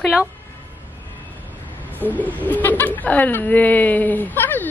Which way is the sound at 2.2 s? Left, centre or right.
Centre.